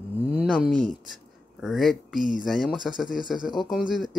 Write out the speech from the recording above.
No meat, red peas. And you must have said to yourself, oh, comes